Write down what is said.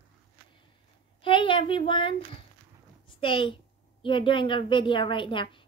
Hey everyone. Stay. You're doing a video right now.